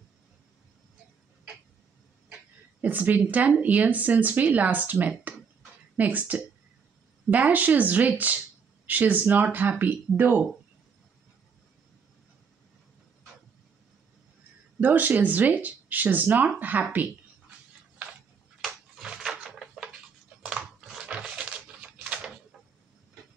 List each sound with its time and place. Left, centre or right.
2.8 s speech: right
14.8 s speech: right
18.6 s a sound: centre